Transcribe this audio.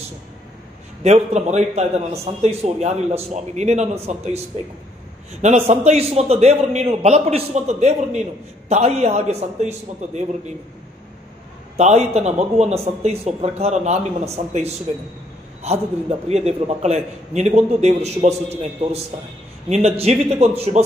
ದೇವ್ರ ಹತ್ರ ಮೊರೆ ಇಡ್ತಾ ಇದ್ದ, ನನ್ನ ಸಂತೈಸುವವರು ಯಾರಿಲ್ಲ ಸ್ವಾಮಿ, ನೀನೇ ನನ್ನನ್ನು ಸಂತೈಸಬೇಕು. ನನ್ನ ಸಂತೈಸುವಂಥ ದೇವರು ನೀನು, ಬಲಪಡಿಸುವಂಥ ದೇವರು ನೀನು, ತಾಯಿಯ ಹಾಗೆ ಸಂತೈಸುವಂಥ ದೇವರು ನೀನು. ತಾಯಿ ತನ್ನ ಮಗುವನ್ನು ಸಂತೈಸುವ ಪ್ರಕಾರ ನಾನು ನಿಮ್ಮನ್ನು ಸಂತೈಸುವೆನು. ಆದುದರಿಂದ ಪ್ರಿಯ ದೇವರ ಮಕ್ಕಳೇ, ನಿನಗೊಂದು ದೇವರ ಶುಭ ಸೂಚನೆ ತೋರಿಸ್ತಾರೆ. ನಿನ್ನ ಜೀವಿತಕ್ಕೊಂದು ಶುಭ.